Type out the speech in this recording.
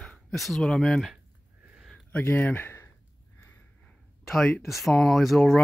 This is what I'm in again. Tight, just following all these little